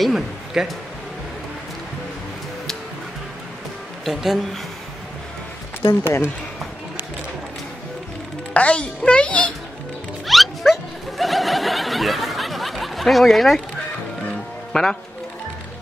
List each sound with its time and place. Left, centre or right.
0.0 s speech: centre
4.0 s speech: centre
5.9 s speech: left
8.5 s a child's voice: left
10.2 s music: centre